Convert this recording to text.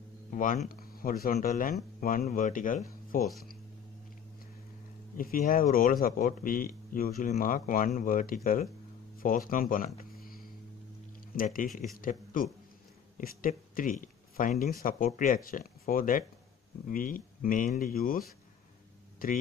One horizontal and one vertical force. If we have roller support, we usually mark one vertical force component. That is step 2. Step 3, finding support reaction. For that, we mainly use three